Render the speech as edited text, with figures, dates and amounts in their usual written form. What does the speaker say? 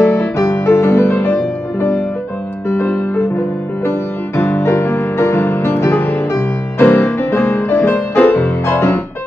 (no speech)